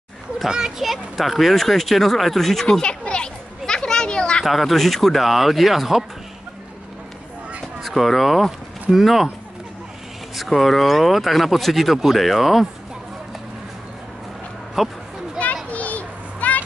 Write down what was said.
Tak, Věruško, ještě jednou, ale trošičku. Tak a trošičku dál, jdi a hop. Skoro. No. Skoro, tak na potřetí to půjde, jo? Hop.